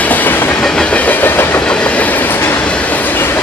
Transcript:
(no speech)